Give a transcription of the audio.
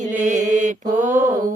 Le pho.